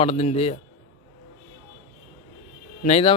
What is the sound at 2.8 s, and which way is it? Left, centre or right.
Speech, left.